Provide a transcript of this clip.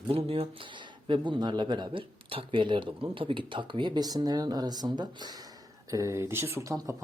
Bulunuyor ve bunlarla beraber takviyeler de bulunuyor. Tabii ki takviye besinlerin arasında dişi sultan papağanı.